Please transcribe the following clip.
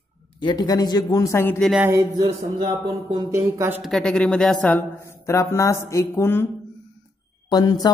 या ठिकाणी जे गुण सांगितलेले आहेत, जर समजा आपण कोणत्याही कास्ट कॅटेगरीमध्ये असाल तर आपणास एकूण 55.